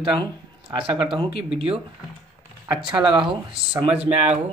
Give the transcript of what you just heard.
हूँ। आशा करता हूँ कि वीडियो अच्छा लगा हो, समझ में आया हो।